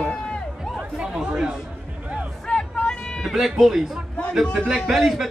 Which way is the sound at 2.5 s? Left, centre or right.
Centre.